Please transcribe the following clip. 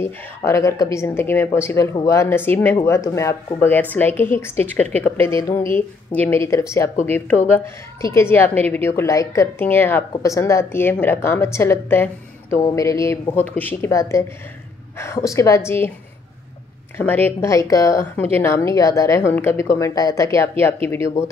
और अगर कभी ज़िंदगी में पॉसिबल हुआ, नसीब में हुआ, तो मैं आपको बग़ैर सिलाई के ही स्टिच करके कपड़े दे दूँगी। ये मेरी तरफ से आपको गिफ्ट होगा। ठीक है जी, आप मेरी वीडियो को लाइक करती हैं, आपको पसंद आती है, मेरा काम अच्छा लगता है, तो मेरे लिए बहुत खुशी की बात है। उसके बाद जी हमारे एक भाई का मुझे नाम नहीं याद आ रहा है, उनका भी कमेंट आया था कि आप ये आपकी वीडियो बहुत।